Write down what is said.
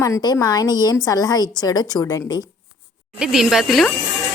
అంటే మా ఆయన ఏం సలహా ఇచ్చాడో చూడండి. దీని బదులు.